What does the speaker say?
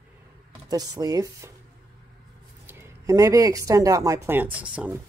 this leaf and maybe extend out my plants some.